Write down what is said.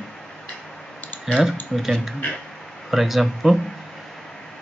Here we can, for example,